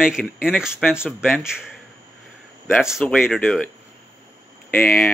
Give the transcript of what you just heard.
Make an inexpensive bench, that's the way to do it. And